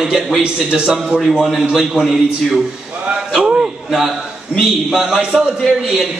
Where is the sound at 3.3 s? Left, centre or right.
Centre.